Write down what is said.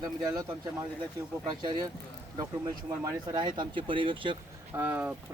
मध्ये आलो आहोत. आमच्या महाविद्यालयाचे उपप्राचार्य डॉक्टर महेश कुमार माने सर आहेत, आमचे पर्यवेक्षक.